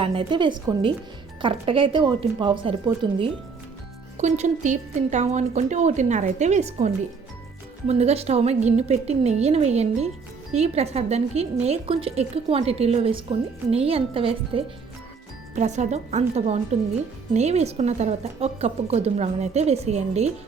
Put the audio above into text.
అయితే వేసుకోండి. కరెక్ట్గా అయితే 1.25 సరిపోతుంది. కొంచెం తీపి తింటాము అనుకుంటే 1.5 అయితే వేసుకోండి. ముందుగా స్టవ్ మీద గిన్నె పెట్టి నెయ్యిని వేయండి. ఈ ప్రసాదానికి నెయ్యి కొంచెం ఎక్కువ క్వాంటిటీలో వేసుకోండి. నెయ్యి ఎంత వేస్తే ప్రసాదం అంత బాగుంటుంది. నెయ్యి వేసుకున్న తర్వాత ఒక కప్పు గోధుమ రవ్వను అయితే వేసేయండి.